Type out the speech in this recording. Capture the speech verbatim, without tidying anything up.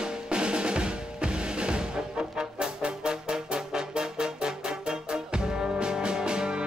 (no speech)